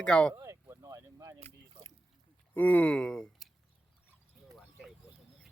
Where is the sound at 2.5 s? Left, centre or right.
Centre.